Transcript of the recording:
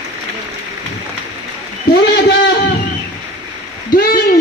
Burada dün.